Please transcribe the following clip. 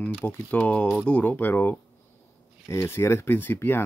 Un poquito duro, pero si eres principiante.